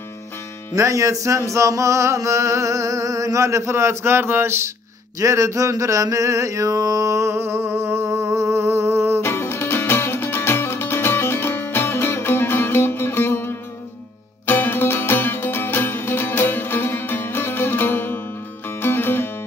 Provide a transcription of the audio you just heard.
Ne geçsem zamanın Ali Fırat kardeş geri döndüremiyorum.